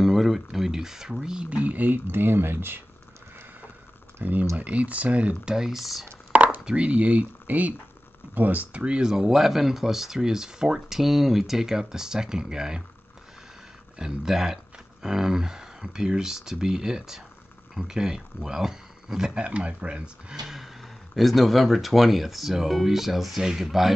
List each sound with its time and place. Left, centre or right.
0.0 s speech: centre
1.5 s speech: right
2.0 s speech: right
4.2 s speech: right
5.5 s speech: centre
6.3 s chopping: right
6.6 s speech: right
13.9 s speech: centre
19.4 s speech: right
20.4 s speech: centre